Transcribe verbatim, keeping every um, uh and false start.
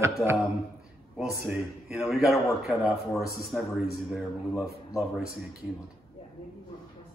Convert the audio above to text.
But um, we'll see. You know, we've got our work cut out for us. It's never easy there, but we love love racing at Keeneland. Yeah, maybe.